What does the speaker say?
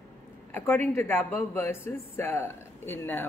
According to the above verses in